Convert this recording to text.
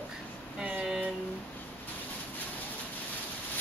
And.